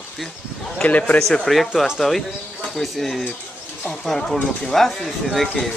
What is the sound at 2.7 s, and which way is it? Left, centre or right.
Speech, centre.